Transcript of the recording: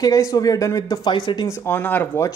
Okay guys, so we are done with the 5 settings on our watch.